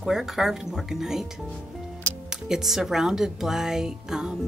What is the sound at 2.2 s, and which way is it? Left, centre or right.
Speech, centre.